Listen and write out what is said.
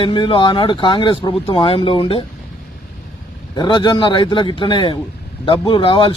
2008లో ఆనాడు కాంగ్రెస్ ప్రభుత్వం హయాంలో ఉండే ఎర్రజొన్న రైతులకు ఇట్లనే డబ్బులు రావాల్సి.